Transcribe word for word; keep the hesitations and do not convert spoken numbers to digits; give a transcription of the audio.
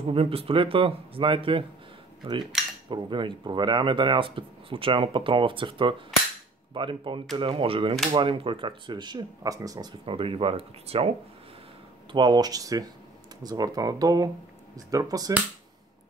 Сглобим пистолета, знаете, нали, първо винаги проверяваме да няма случайно патрон в цевта. Вадим пълнителя, може да не го вадим, кой както си реши. Аз не съм свикнал да ги вадя като цяло. Това лошче се завърта надолу, издърпва се.